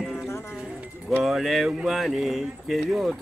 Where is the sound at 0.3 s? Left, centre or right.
Left.